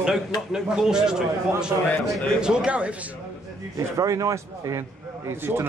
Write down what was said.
No coarseness to it whatsoever. It's all Gareth's. He's very nice, Ian. He's done.